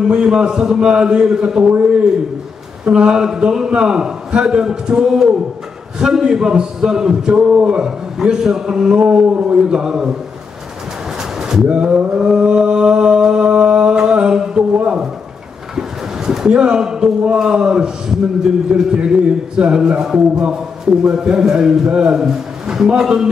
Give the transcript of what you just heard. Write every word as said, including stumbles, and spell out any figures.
الميمة صدمة، ليلك طويل نهارك ظلمة، هذا مكتوب، خلي باب الصدر مفتوح يشرق النور ويظهر. يا أهل الدوار، يا أهل الدوار، من درت عليه تساهل العقوبة وما كان على البال ما ظن.